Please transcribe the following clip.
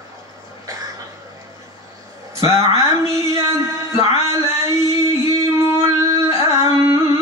فعميت عليهم.